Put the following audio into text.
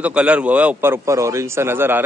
तो कलर हुआ है ऊपर ऊपर ऑरेंज सा नजर आ रहा है।